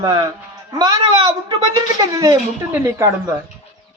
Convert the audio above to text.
ಮಾನವ ಹುಟ್ಟು ಬಂದಿರ್ತಕ್ಕಂಥದ್ದೇ ಮುಟ್ಟಿನಲ್ಲಿ ಕಾಣಮ್ಮ.